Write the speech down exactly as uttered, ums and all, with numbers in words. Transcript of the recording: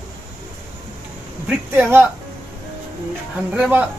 Brick te anga han rema.